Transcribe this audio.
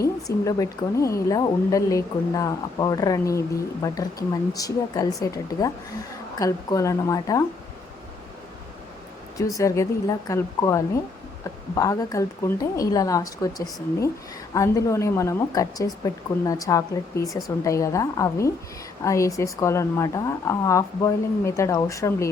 సిమ్లో పెట్టుకొని ఇలా ఉండలు లేకుండా ఆ పౌడర్ అనేది బటర్కి మంచిగా కలిసేటట్టుగా కలుపుకోవాలన్నమాట. చూసారు కదా, ఇలా కలుపుకోవాలి. బాగా కలుపుకుంటే ఇలా లాస్ట్కి వచ్చేస్తుంది. అందులోనే మనము కట్ చేసి పెట్టుకున్న చాక్లెట్ పీసెస్ ఉంటాయి కదా, అవి వేసేసుకోవాలన్నమాట. Half boiling method అవసరం లేదు.